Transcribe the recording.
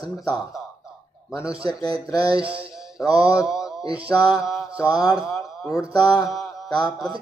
प्रसन्नता। मनुष्य के द्वेष, क्रोध, ईर्ष्या, स्वार्थ, क्रूरता का।